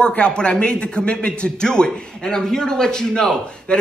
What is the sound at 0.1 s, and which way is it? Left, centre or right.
A man's voice, left.